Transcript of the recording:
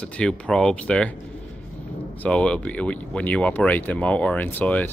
The two probes there, so it'll be when you operate the motor inside.